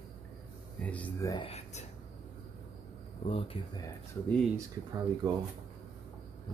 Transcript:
Is that. Look at that. So these could probably go.